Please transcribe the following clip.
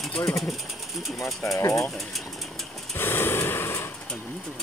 来ましたよ。